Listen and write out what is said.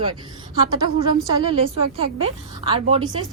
হাতাটা হুররাম স্টাইলে less work থাকবে। আর বডি সাইজ।